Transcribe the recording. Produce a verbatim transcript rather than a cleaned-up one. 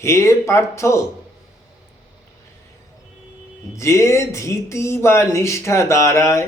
হে পার্থ, যে ধীতি বা নিষ্ঠা দ্বারায়।